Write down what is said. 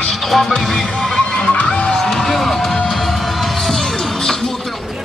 J3 baby.